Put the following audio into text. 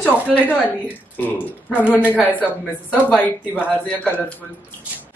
Chocolate वाली है। हम लोगों ने खाया सब में से, सब वाइट थी बाहर से या कलरफुल।